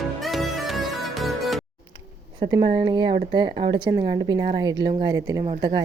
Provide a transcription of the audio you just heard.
സത്യം പറയുകയാണെങ്കിൽ അവിടെ ചെന്നുകാണ്ട് പിന്നെ ആ റൈഡിലും കാര്യത്തിലും അവിടുത്തെ.